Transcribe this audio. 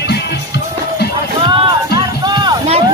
Not.